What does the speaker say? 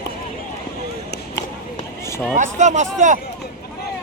Shot. मस्त मस्त.